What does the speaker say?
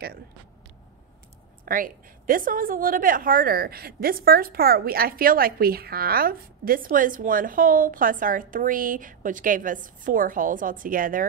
All right, this one was a little bit harder. This first part, I feel like we have. This was 1 whole plus our 3, which gave us 4 wholes altogether.